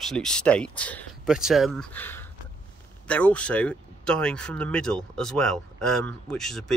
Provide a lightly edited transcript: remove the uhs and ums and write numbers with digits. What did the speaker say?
Absolute state, but they're also dying from the middle as well, which is a bit